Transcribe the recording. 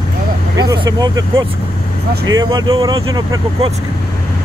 Da. Vidio sam ovde kocku. Nije valjda ovo rađeno preko kocke.